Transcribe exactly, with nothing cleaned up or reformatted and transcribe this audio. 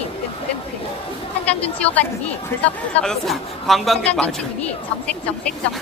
금, 금, 금. 한강둔치 오빠님이 구석 구석 구석. 관광객 맞아. 한강둔치님이 정색 정색 정색.